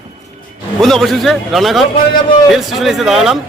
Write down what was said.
বন্ধু, অবশেষে রানাঘাট রেল স্টেশনে এসে দাঁড়ালাম।